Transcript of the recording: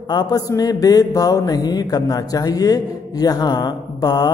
आपस में भेदभाव नहीं करना चाहिए। यहाँ।